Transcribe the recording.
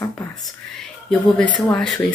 A passo. E eu vou ver se eu acho esse.